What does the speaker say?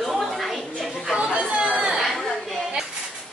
소주는.